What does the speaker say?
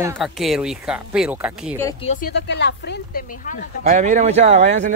Un caquero, hija, pero caquero. Que yo siento que la frente me jala. Vaya, mire, muchacha, váyanse.